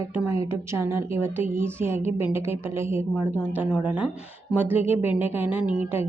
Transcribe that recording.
Back to my YouTube channel. ಇವತ್ತು ಈಸಿಯಾಗಿ ಬೆಂಡೆಕಾಯಿ ಪಲ್ಯ ಹೇಗೆ ಮಾಡೋದು ಅಂತ ನೋಡೋಣ. ಮೊದಲಿಗೆ ಬೆಂಡೆಕಾಯಿನ ನೀಟಾಗಿ.